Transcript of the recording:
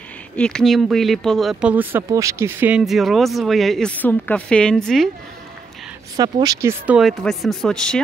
И к ним были полусапожки Фенди розовые и сумка Фенди. Сапожки стоят 800 с чем.